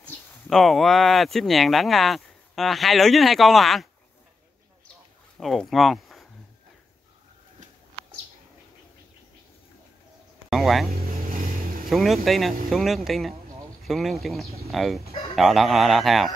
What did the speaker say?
Đồ ship nhàn đẳng hai lưỡi dính hai con luôn hả? Ồ ngon. Ngon quán. Xuống nước tí nữa, xuống nước tí nữa, xuống nước chút nữa. Ừ, đó đó đó, đó thấy không?